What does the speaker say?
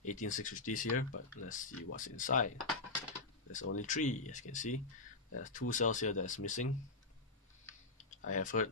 18650s here, but let's see what's inside. There's only three, as you can see. There's two cells here that's missing. I have heard